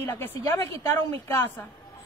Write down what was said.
Que si ya me quitaron mi casa.